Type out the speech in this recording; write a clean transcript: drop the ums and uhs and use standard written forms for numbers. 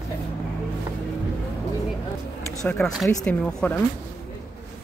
To je krásné listy mimochodem.